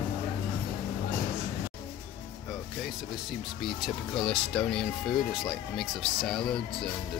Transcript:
Okay, so this seems to be typical Estonian food. It's like a mix of salads and a